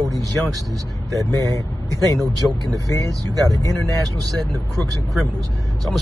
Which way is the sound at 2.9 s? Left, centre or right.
Right.